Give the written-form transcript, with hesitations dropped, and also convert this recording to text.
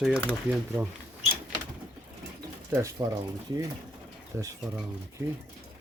Jedno piętro. Też faraonki. Też faraonki.